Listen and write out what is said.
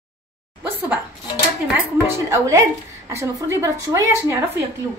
بصوا بقى، هحط معاكم محشي الأولاد عشان المفروض يبرد شوية عشان يعرفوا ياكلوه.